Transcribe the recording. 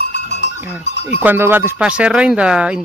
Nada. Claro. E cando vades pa serra aínda.